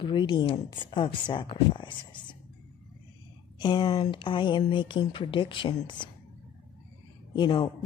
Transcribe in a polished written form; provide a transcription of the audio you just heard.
Ingredients of sacrifices. And I am making predictions. You know,